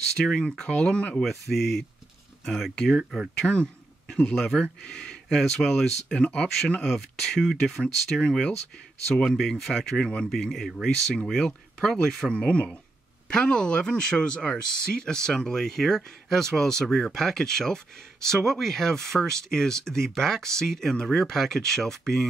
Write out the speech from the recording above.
Steering column with the gear or turn lever, as well as an option of two different steering wheels, so one being factory and one being a racing wheel, probably from Momo. Panel 11 shows our seat assembly here, as well as the rear package shelf. So what we have first is the back seat and the rear package shelf being